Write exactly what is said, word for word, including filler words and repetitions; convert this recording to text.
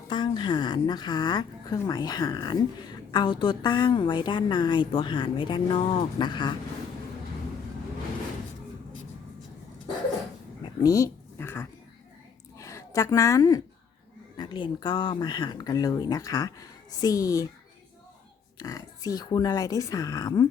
ตั้งหารนะคะ เครื่องหมายหาร เอาตัวตั้งไว้ด้านใน ตัวหารไว้ด้านนอกนะคะ แบบนี้นะคะ จากนั้น นักเรียนก็มาหารกันเลยนะคะสี่ สี่คูณอะไรได้สาม